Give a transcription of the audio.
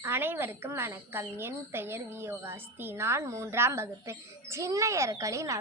அனைவருக்கும் வணக்கம். என் பெயர் வி. யோகாஸ்தி. நான் மூன்றாம் வகுப்பு. சின்னையர்களின்.